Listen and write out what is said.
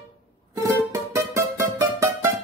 (no speech)